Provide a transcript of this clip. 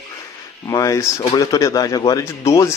Mas a obrigatoriedade agora é de 12